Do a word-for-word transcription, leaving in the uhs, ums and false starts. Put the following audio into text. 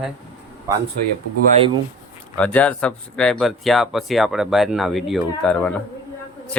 પાંચસો એ પૂગવા આવ્યું. હજાર સબસ્ક્રાઈબર થયા પછી આપણે બહારના વિડીયો ઉતારવાના.